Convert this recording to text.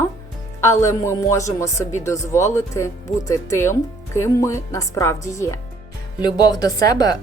Але ми можемо собі дозволити бути тим, ким ми насправді є. Любов до себе.